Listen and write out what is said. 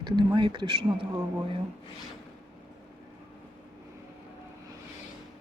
Хто не має кришу над головою.